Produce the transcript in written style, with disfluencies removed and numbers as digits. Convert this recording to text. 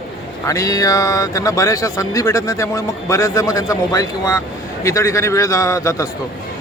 आणि त्यांना बऱ्याचशा संधी भेटत नाही, त्यामुळे मग बऱ्याचदा मग त्यांचा मोबाईल किंवा इतर ठिकाणी वेळ जात असतो.